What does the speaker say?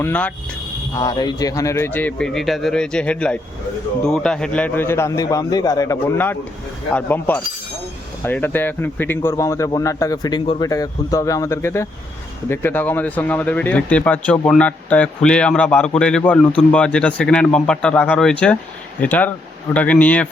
বন্নাট। আর এই যেখানে রয়েছে পেটিটাতে রয়েছে হেডলাইট, দুটা হেডলাইট রয়েছে ডান দিক বাম দিক, আর একটা বন্নাট আর বাম্পার। আর এটাতে এখন ফিটিং করবো, আমাদের বন্নাটটাকে ফিটিং করবো, এটাকে খুলতে হবে আমাদেরকে। তো দেখতে থাকো আমাদের সঙ্গে আমাদের ভিডিও। দেখতেই পাচ্ছ বন্নাটটা খুলে আমরা বার করে নেবো। আর নতুন বা যেটা সেকেন্ড হ্যান্ড বাম্পারটা রাখা রয়েছে এটার, ওটাকে নিয়ে।